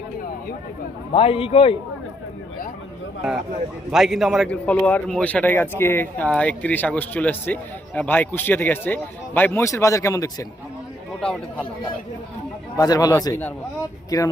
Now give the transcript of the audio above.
ভাই ই কই? ভাই কিন্তু আমার একজন ফলোয়ার, মহিষাটাই আজকে 31 আগস্ট চলে এসেছে। ভাই কুষ্টিয়া থেকে আসছে। ভাই, মহিষের বাজার কেমন দেখছেন? মোটামুটি ভালো। বাজার ভালো আছে? কেনার মতো। কেনার।